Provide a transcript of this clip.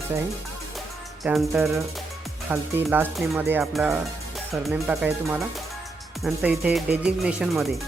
आहे. त्यानंतर खालती लास्ट नेममध्ये आपला सरनेम टाकायचं तुम्हाला. नंतर इथे डेजिग्नेशनमध्ये.